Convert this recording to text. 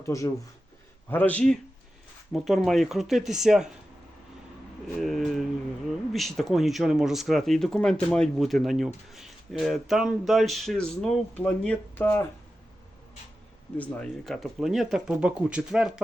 Теж в гаражі. Мотор має крутитися. Більше такого нічого не можу сказати. І документи мають бути на ню. Там далі знов планета. Не знаю, яка то планета, по баку четверта.